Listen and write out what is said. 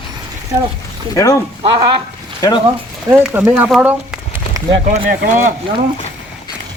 હેડો. હા હા. હેડો. એ તમે આ પાડો. નેકળો નેકળો. લડો.